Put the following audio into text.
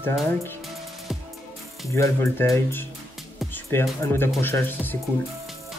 Tac. Dual voltage. Super, anneau d'accrochage, ça c'est cool.